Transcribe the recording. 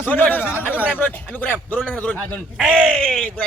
আমি ঘুরাইম, আমি ঘুরাইম, ধরুন না, ধরুন। এই।